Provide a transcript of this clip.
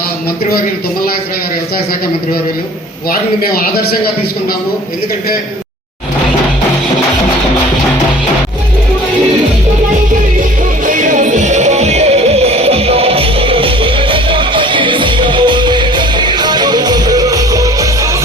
మంత్రివర్యులు తుమ్మల నాగేశ్వరరావు గారు, వ్యవసాయ శాఖ మంత్రివర్యులు, వారిని మేము ఆదర్శంగా తీసుకున్నాము. ఎందుకంటే.